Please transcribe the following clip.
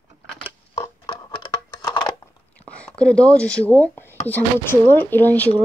그래 넣어주시고 이 장구축을 이런 식으로.